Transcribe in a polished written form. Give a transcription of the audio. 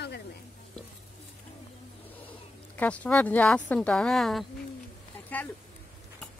కష్టపడి చేస్తుంటామే. చాలు.